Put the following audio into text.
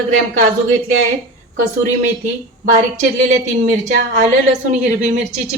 Gram काजू घेतले आहेत, कसुरी मेथी, बारीक चिरलेल्या 3 मिरच्या, आलं लसूण हिरवी मिरचीची.